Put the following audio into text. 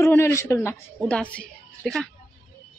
रोने वाली शक्ल ना, उदासी देखा।